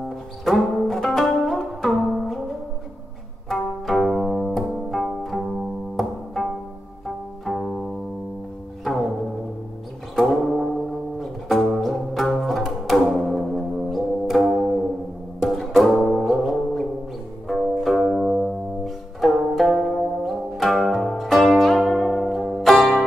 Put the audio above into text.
(no speech)